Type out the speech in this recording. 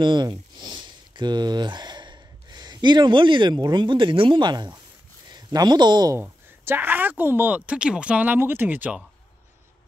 이런 원리를 모르는 분들이 너무 많아요. 나무도 자꾸 뭐 특히 복숭아 나무 같은 게 있죠.